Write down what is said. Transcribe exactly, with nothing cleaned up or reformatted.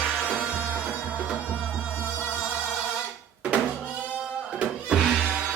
(no speech)